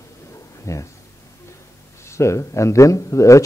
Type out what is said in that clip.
Yes. So, and then the